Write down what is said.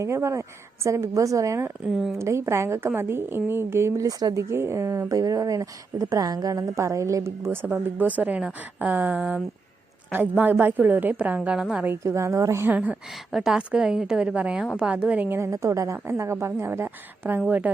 പറഞ്ഞു. അവസാനം big boss പറയാണ്, ഈ പ്രാങ്കൊക്കെ മതി, ഇനി ഗെയിമിൽ ശ്രദ്ധിക്ക്. അപ്പോൾ ഇവർ പറയണ ഇത് പ്രാങ്കാണെന്ന് പറയില്ലേ ബിഗ് ബോസ്. അപ്പം ബിഗ് ബോസ് പറയണ ബാക്കിയുള്ളവരെ പ്രാങ്കാണെന്ന് അറിയിക്കുക എന്ന് പറയാണ്. ടാസ്ക് കഴിഞ്ഞിട്ട് അവർ പറയാം, അപ്പോൾ അതുവരെ ഇങ്ങനെ തന്നെ തുടരാം എന്നൊക്കെ പറഞ്ഞ് അവരെ പ്രാങ്കുമായിട്ട്.